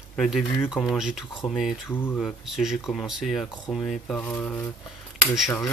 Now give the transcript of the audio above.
Le début, comment j'ai tout chromé et tout, parce que j'ai commencé à chromer par le chargeur.